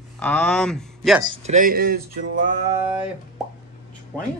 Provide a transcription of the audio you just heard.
Yes, today is July 20th?